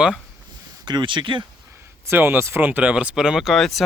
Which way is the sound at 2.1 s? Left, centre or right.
Right.